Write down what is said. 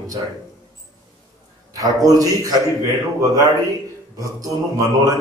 પહોંચાડી. ઠાકોરજી ખાલી વેણુ વગાડી ભક્તોનું મનોરંજન.